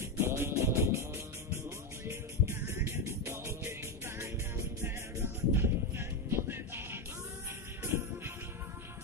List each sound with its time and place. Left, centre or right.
0.0 s music: right